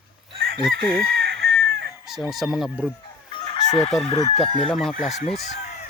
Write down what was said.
Ito, oh, sa mga sweater broodcock nila mga classmates.